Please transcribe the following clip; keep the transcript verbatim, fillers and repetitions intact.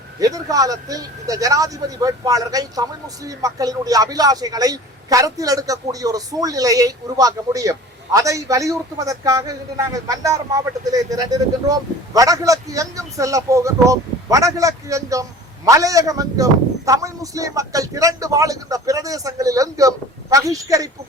எதிர்காலத்தில் இந்த ஜனாதிபதி வேட்பாளர்கள் தமிழ் முஸ்லிம் மக்களினுடைய அபிலாஷைகளை கருத்தில் எடுக்கக்கூடிய ஒரு சூழ்நிலையை உருவாக்க முடியும். அதை வலியுறுத்துவதற்காக இன்று நாங்கள் மன்னார் மாவட்டத்திலே திரண்டிருக்கின்றோம். வடகிழக்கு எங்கும் செல்ல போகின்றோம். வடகிழக்கு எங்கும், மலையகம் எங்கும், தமிழ் முஸ்லிம் மக்கள் திரண்டு வாழுகின்ற பிரதேசங்களில் எங்கும் பகிஷ்கரிப்பு.